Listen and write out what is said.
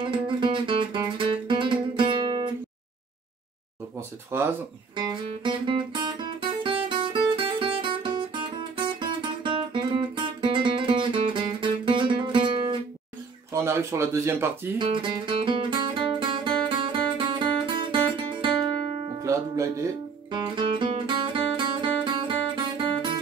Je reprends cette phrase. On arrive sur la deuxième partie. Donc là, double ID.